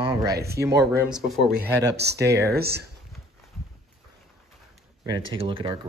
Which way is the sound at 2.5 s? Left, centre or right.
Right.